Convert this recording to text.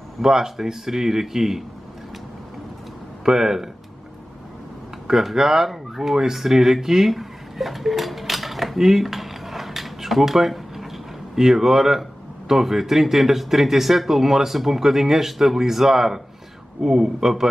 Basta inserir aqui para carregar. Vou inserir aqui e, desculpem, e agora estão a ver, 30, 37, ele demora sempre um bocadinho a estabilizar o